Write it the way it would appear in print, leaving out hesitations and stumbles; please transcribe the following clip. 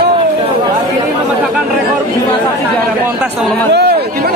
Ini memecahkan rekor dimasak di area kontes, teman-teman.